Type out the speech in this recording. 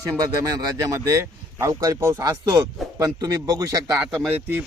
December दरम्यान राज्यामध्ये अवकाळी पाऊस असतो, पण तुम्ही बघू शकता आता म्हणजे ती.